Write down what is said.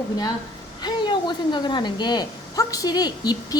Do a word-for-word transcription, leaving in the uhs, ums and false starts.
그냥 하려고 생각을 하는 게 확실히 잎이.